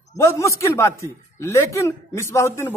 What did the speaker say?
बहुत मुश्किल बात थी। लेकिन मिसबाहुद्दीन।